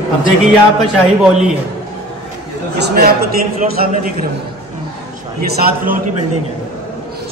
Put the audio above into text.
अब देखिए ये आपका शाही बौली है, इसमें आपको 3 फ्लोर सामने दिख रहे होंगे। ये 7 फ्लोर की बिल्डिंग है।